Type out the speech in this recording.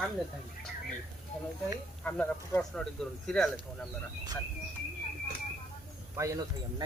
সামনে থাকি, থাকি আপনারা প্রশ্নটি ধরুন, সিরিয়ালে তখন আপনারা ভাই এনে থাকি আমি।